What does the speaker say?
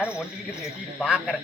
ஒண்டிக்கிட்டு எட்டிட்டு பாக்குறேன்.